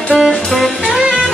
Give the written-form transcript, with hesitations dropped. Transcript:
(no speech)